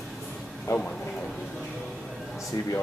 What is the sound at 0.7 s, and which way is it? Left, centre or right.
Speech, left.